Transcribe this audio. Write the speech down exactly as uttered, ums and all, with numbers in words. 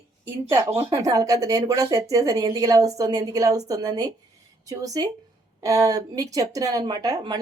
ఇంత నాలుకంత నేను కూడా సెర్చ్ చేశాను, ఎందుకు ఇలా వస్తుంది, ఎందుకు ఇలా వస్తుందని చూసి మీకు చెప్తున్నాను అనమాట. మళ్ళీ.